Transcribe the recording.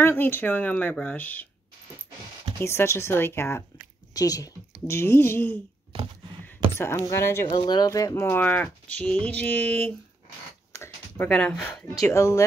Currently chewing on my brush. He's such a silly cat. Gigi. Gigi. So I'm gonna do a little bit more Gigi. We're gonna do a little.